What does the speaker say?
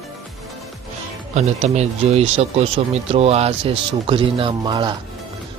અને તમે જોઈ શકો છો મિત્રો, આ છે સુઘરીના માળા.